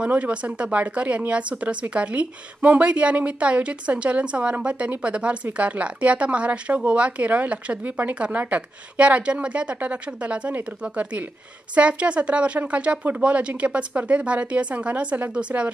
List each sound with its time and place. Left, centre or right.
0.0 s speech: centre